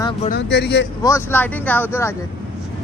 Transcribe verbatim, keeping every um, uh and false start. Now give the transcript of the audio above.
बड़ों के लिए वो स्लाइडिंग है उधर आगे।